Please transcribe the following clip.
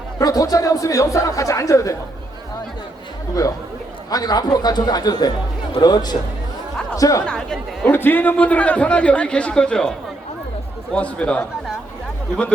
그리고 돗자리 없으면 옆 사람 같이 앉아도 돼요. 누구요? 아니, 이거 앞으로 저기 앉아도 돼요. 그렇죠. 자, 우리 뒤에 있는 분들은 그냥 편하게 여기 계실 거죠? 고맙습니다. 이분들.